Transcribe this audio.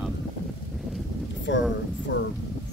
For